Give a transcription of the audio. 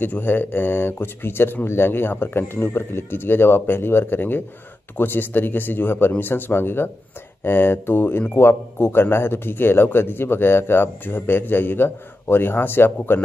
जो है कुछ फीचर्स मिल जाएंगे। यहाँ पर कंटिन्यू पर क्लिक कीजिएगा। जब आप पहली बार करेंगे तो कुछ इस तरीके से जो है परमिशंस मांगेगा, तो इनको आपको करना है तो ठीक है, अलाउ कर दीजिए, बगैर कि आप जो है बैक जाइएगा और यहाँ से आपको करना।